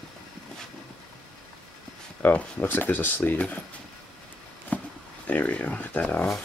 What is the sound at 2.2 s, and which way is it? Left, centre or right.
Speech, left.